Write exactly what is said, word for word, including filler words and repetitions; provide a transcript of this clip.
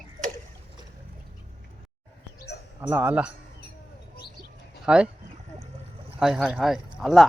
आला आला. हाय हाय हाय हाय, आला.